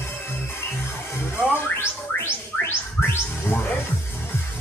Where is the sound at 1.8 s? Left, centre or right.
Left.